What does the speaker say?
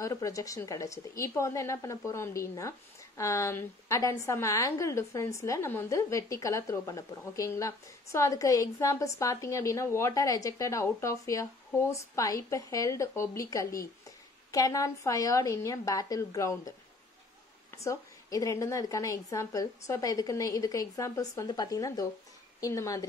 ஒரு ப்ரொஜெக்ஷன் கிடச்சிது. இப்போ வந்து என்ன பண்ண போகிறோம் அப்படின்னா, at and some angle டிஃப்ரென்ஸில் நம்ம வந்து வெர்டிக்கலாக த்ரோ பண்ண போகிறோம், ஓகேங்களா? ஸோ அதுக்கு எக்ஸாம்பிள்ஸ் பார்த்தீங்க அப்படின்னா, water ejected out of a hose pipe held obliquely, cannon fired in a battle ground. So இது ரெண்டும் தான் இதுக்கான எக்ஸாம்பிள். ஸோ இப்போ இதுக்கு எக்ஸாம்பிள்ஸ் வந்து பார்த்தீங்கன்னா தோ இந்த மாதிரி.